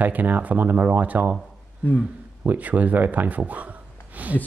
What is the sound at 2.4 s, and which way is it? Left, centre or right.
Speech, right.